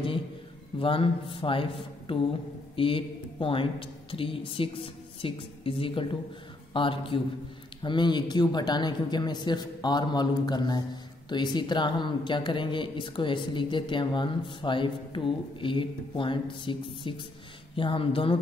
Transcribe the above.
152 8.366 is equal to r cube। हमें ये cube हटाना है क्योंकि हमें सिर्फ आर मालूम करना है। तो इसी तरह हम क्या करेंगे, इसको ऐसे लिख देते हैं 1528.66। यहाँ हम दोनों।